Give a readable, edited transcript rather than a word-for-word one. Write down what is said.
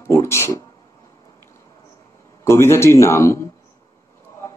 পড়ছি। কবিতাটির নাম।